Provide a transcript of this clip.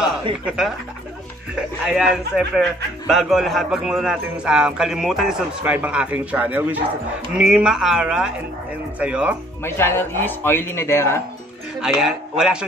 Ayan, siyempre, bago lahat, wag muna natin kalimutan i-subscribe ang aking channel, which is Mima Ara, and sa'yo. My channel is Oily Nedera. Ayan, wala siyang